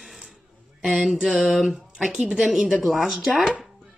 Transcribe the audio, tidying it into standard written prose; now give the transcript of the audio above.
And I keep them in the glass jar.